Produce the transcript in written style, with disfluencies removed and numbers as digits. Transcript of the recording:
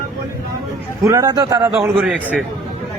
পুরাটা তো তারা দখল করে রাখছে।